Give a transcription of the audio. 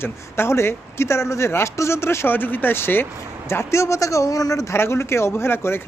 তাহলে কি দাঁড়ালো যে রাষ্ট্রযন্ত্রের সহযোগিতায় সে জাতীয় পতাকা অবমাননার ধারাগুলোকে অবহেলা করে।